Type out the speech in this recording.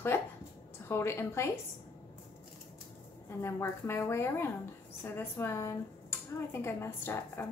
Clip to hold it in place, and then work my way around. So this one, oh, I think I messed up.